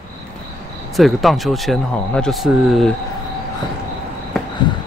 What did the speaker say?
这有个荡秋千哈，那就是。